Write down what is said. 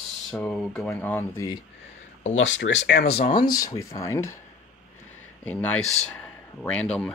So going on to the Illustrious Amazons, we find a nice random